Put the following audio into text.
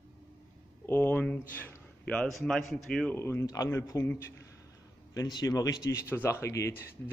Und ja, das ist meistens Dreh- und Angelpunkt, wenn es hier mal richtig zur Sache geht.